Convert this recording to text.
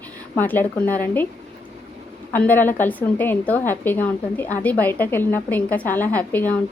మాట్లాడుకున్నారండి. అందరు అలా కలిసి ఉంటే ఎంతో హ్యాపీగా ఉంటుంది. అది బయటకు వెళ్ళినప్పుడు ఇంకా చాలా హ్యాపీగా ఉంటుంది.